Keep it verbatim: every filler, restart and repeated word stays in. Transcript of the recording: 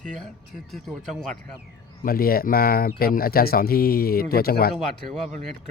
ที่ที่ที่ตัวจังหวัดครับ มาเรียนมาเป็นอาจารย์สอนที่ตัวจังหวัด จังหวัดถือว่าเป็นโรงเรียน